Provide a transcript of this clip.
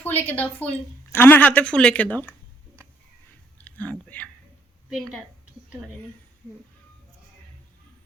ফুল এঁকে দাও, ফুল। আমার হাতে ফুল এঁকে দাও। আঁকবে। পেনটা করতে পারেনি।